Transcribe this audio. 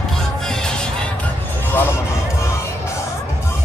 Hvala.